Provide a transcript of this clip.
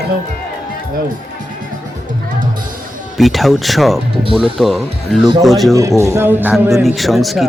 পিঠা উৎসব মূলত লোকজ ও নান্দনিক সংস্কৃতি।